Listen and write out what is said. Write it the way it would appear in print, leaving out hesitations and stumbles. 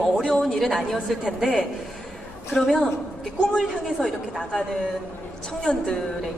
어려운 일은 아니었을 텐데 그러면 이렇게 꿈을 향해서 이렇게 나가는 청년들에게.